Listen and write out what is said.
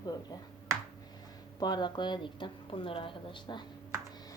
Böyle bardaklara diktim bunları arkadaşlar.